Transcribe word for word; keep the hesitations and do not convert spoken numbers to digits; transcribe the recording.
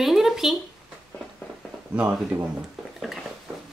Do you need a pee? No, I could do one more. Okay.